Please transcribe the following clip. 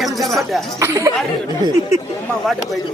அம்மா வாட்டர் போயிட்டு.